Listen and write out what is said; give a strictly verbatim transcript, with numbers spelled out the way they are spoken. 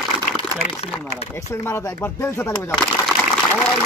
Sir excellent मारा था। Excellent मारा था, एक बार दिल से ताली बजाओ। और।